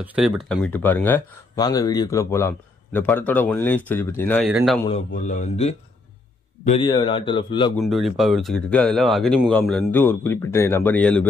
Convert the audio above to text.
Subscribe button அமைக்கிட்டு பாருங்கள். வாங்க வீடியோக்குள்ளே போகலாம். இந்த படத்தோட one line story பார்த்தீங்கன்னா, இரண்டாம் உலகப் போரில் வந்து பெரிய நாட்டில் ஃபுல்லாக குண்டு வெடிப்பாக வெடிச்சுக்கிட்டு இருக்கு. அதில் அகதி முகாம்லேருந்து ஒரு குறிப்பிட்ட நபர் 7 பேர்.